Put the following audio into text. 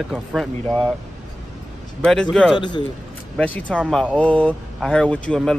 Confront me, dog. Bruh, this girl. What you trying to say? Bruh, she talking about, oh, I heard what you and Mello.